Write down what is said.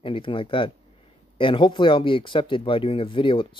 anything like that. And hopefully I'll be accepted by doing a video with